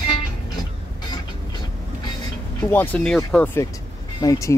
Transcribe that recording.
Who wants a near perfect 19?